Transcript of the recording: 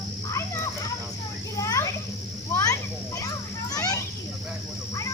I know how he's gonna get out. One. I know how.